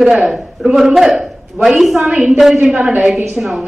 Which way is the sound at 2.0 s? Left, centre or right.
Right.